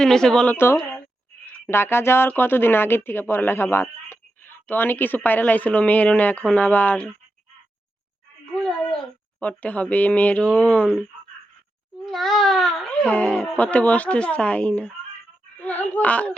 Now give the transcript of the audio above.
হয়েছে বলো তো? ঢাকা যাওয়ার কতদিন আগের থেকে পড়ালেখা বাদ? তো অনেক কিছু পায়রা লাইছিল মেহেরুন, এখন আবার পড়তে হবে মেহেরুন। হ্যাঁ, পড়তে বসতে চাই না।